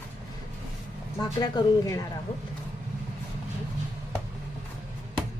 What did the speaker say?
भाकऱ्या करून घेणार आहोत.